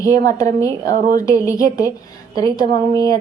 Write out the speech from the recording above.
हे मात्र मी रोज डेली घेते. तर इथं मग मी.